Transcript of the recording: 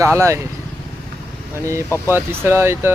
गाला आहे आणि पप्पा तिसरा इथं.